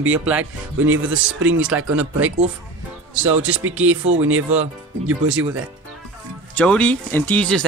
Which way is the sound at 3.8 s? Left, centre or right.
Right.